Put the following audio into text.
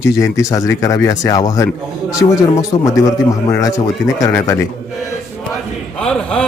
जयंती साजरी करावी असे आवाहन शिवजन्मोत्सव मध्यवर्ती महामंडळाच्या वतीने करण्यात आले. हर हर.